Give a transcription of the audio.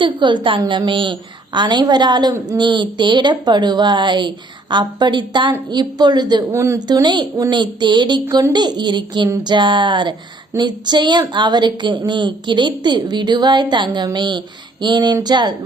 கொள் தங்கமே. அனைவராலும் நீ தேடப்படுவாய். அப்படித்தான் இப்பொழுது உன் துணை உன்னை தேடிக்கொண்டு இருக்கின்றார். நிச்சயம் அவருக்கு நீ கிடைத்து விடுவாய் தங்கமே. ஏனென்றால்.